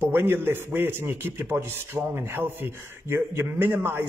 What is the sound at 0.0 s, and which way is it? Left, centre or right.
A man's voice, right.